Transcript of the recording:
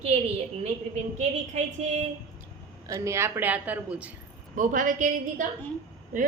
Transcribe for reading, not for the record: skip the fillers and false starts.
કેરી એટલે નૈત્રીબેન કેરી ખાય છે અને આપણે આ તરબૂચ. બહુ ભાવે કેરી દીકા? હે?